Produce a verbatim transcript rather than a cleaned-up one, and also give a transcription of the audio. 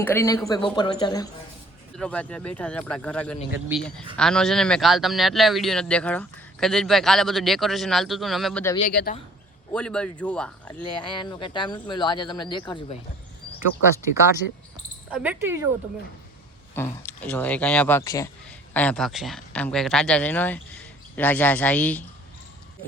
કરી નાખ્યું ભાઈ બપોર વચારે. મિત્રો ભાઈ, અત્યારે બેઠા છે આપણા ઘર આગળની ગરબી. આનો છે ને મેં કાલ તમને એટલે વિડીયો નથી દેખાડો કદાચ ભાઈ, કાલે બધું ડેકોરેશન હાલતું હતું ને અમે બધા વ્યા ગયા હતા ઓલી બાજુ જોવા, એટલે અહીંયાનો કઈ ટાઈમ નથી મળ્યો. આજે તમને દેખાડશું ભાઈ ચોક્કસથી. કાર છે. આ બેટરી જુઓ તમે. હમ, જો એક અહીંયા ભાગ છે, અહીંયા ભાગ છે. આમ કંઈક રાજા છે નો રાજા શાહી.